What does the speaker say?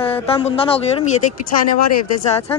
Ben bundan alıyorum. Yedek bir tane var evde zaten.